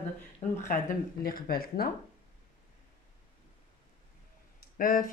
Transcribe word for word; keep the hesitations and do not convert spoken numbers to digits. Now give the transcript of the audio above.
المخادم اللي قبالتنا. آه،